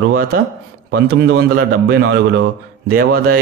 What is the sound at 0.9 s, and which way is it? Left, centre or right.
A man's voice, right.